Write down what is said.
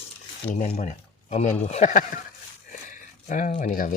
นี่แม่นบ่เนี่ย เอาแม่นอยู่ อ้าว อันนี้ก็